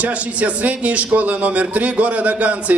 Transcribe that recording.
Учащийся средней школы номер 3 города Ганцы.